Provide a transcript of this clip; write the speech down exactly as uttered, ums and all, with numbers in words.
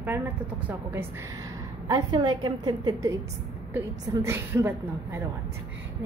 Parang natutokso ako, guys. I feel like I'm tempted to eat to eat something, but no, I don't want.